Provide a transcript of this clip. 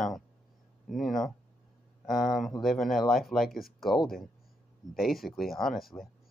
You know, living their life like it's golden, basically, honestly.